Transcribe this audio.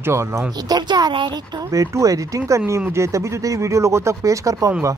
जा रहा हूँ। इधर जा रहा है रे तू? बेटू एडिटिंग करनी है मुझे, तभी तो तेरी वीडियो लोगों तक पेश कर पाऊंगा।